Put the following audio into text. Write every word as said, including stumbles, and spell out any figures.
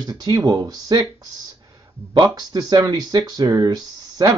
To T-Wolves, six. Bucks to seventy-sixers, seven.